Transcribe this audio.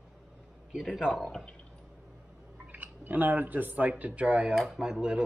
Get it all. And I would just like to dry off my lid a